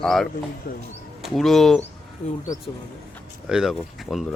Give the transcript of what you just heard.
আর পুরো এই দেখো বন্ধুরা।